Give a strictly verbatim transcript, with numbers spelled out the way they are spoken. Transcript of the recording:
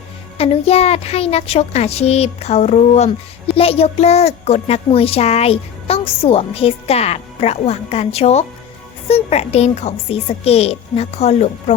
อนุญาตให้นักชกอาชีพเข้าร่วม และยกเลิกกฎนักมวยชาย ต้องสวมเฮดการ์ดระหว่างการชก ซึ่งประเด็นของศรีสะเกษนครหลวงโปร